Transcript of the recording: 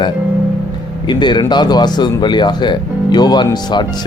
இந்த இரண்டாவது வாசகத்தின் வழியாக யோவானின் சாட்சி.